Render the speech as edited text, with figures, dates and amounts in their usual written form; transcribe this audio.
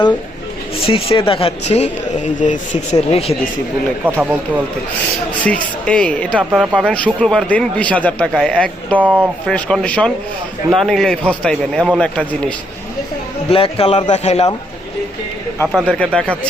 6A দেখাচ্ছি, এই যে 6A রেখে দিছি বলে কথা বলতে বলতে। 6A এটা আপনারা পাবেন শুক্রবার দিন 20,000 টাকায়, একদম ফ্রেশ কন্ডিশন, না নিলেই ফস্তাইবেন এমন একটা জিনিস। ব্ল্যাক কালার দেখাইলাম আপনাদেরকে, দেখাচ্ছি।